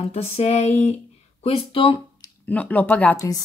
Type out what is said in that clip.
96, questo no, l'ho pagato in